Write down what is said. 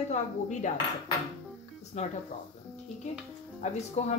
तो आप वो भी डाल सकते हैं, it's not a problem, ठीक है। अब इसको हम